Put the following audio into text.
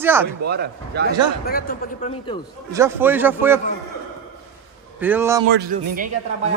Foi embora. Já? Pega a tampa aqui pra mim, Teus. Já foi, já foi. Pelo amor de Deus. Ninguém quer trabalhar.